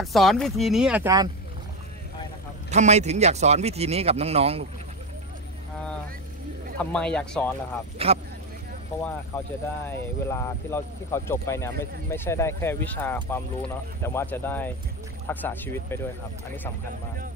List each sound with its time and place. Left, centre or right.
0.0 s speech: centre
2.7 s speech: centre
6.8 s speech: centre
8.0 s speech: centre
9.3 s speech: centre